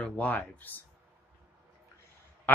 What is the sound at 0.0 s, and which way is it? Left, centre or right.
Speech, centre.